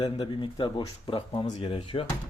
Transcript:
Üzerinde bir miktar boşluk bırakmamız gerekiyor.